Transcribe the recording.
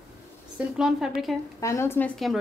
Silk lawn fabric है, panels में इसके।